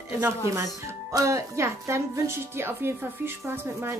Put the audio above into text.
Noch jemand. Ja, dann wünsche ich dir auf jeden Fall viel Spaß mit meinen